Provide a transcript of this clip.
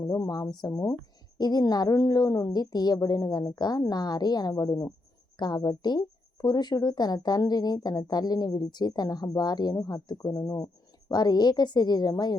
మాంసము. ఇది నరునిలో నుండి తీయబడెను గనుక నారి అనబడును. కాబట్టి పురుషుడు తన తండ్రిని తన తల్లిని విడిచి తన భార్యను హత్తుకొనును, వారు ఏక శరీరమై.